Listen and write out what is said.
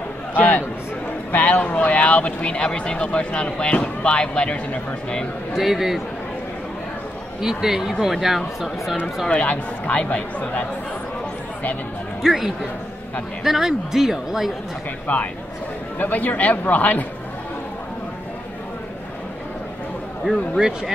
Genitals. Battle Royale between every single person on the planet with 5 letters in their first name. David. Ethan, you going down, son, I'm sorry. But I'm Sky-Byte, so that's 7 letters. You're Ethan. God damn. Then I'm Dio. Like. Okay, fine. No, but you're Evron. You're rich.